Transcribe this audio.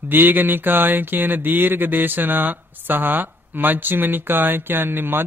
දීඝනිකාය කියන දීර්ඝ දේශනා සහ මජ්ක්‍ධිම නිකාය කියන්නේ.